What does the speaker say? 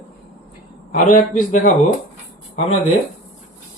আরও এক পিস দেখাবো আপনাদের।